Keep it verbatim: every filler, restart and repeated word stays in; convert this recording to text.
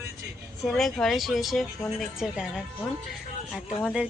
ছেলে ঘরে শুয়ে শুয়ে ফোন দেখছে, কাকার ফোন। আর তোমাদের।